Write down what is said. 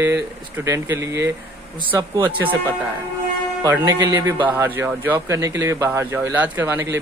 Student के लिए, वो सबको अच्छे से पता है। पढ़ने के लिए भी बाहर जाओ, जॉब करने के लिए भी बाहर जाओ, इलाज करवाने के लिए।